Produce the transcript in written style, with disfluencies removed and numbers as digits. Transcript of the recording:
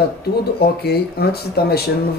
Tudo ok antes de estar mexendo no